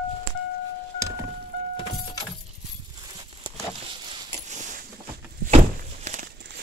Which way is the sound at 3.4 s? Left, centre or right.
Centre.